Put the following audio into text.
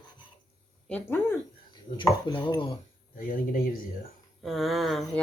Yetmez mi? Çok bile baba. Ya yarın yine yeriz ya. Ha.